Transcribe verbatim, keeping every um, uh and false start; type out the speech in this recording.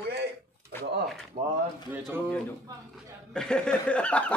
One, two.